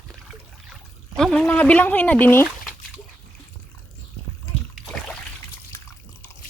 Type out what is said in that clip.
Oh, may mga bilanghoy na din eh.